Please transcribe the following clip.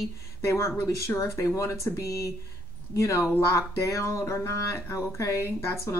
They weren't really sure if they wanted to be, you know, locked down or not. Okay, that's what